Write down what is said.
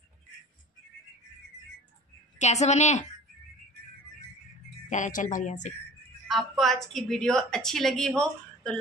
कैसे बने? चल चल भाग यहाँ से। आपको आज की वीडियो अच्छी लगी हो तो।